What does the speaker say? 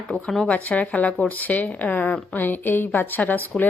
ওখানেও বাচ্চারা খেলা করছে। এই বাচ্চারা স্কুলের।